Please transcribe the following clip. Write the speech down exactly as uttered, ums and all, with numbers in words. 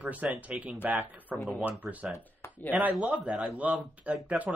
Percent taking back from the one percent. Yeah. And I love that. I love, like, that's one